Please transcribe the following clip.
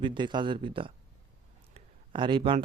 বিদ্যা কাজের বিদ্যা। আর এই বানটা।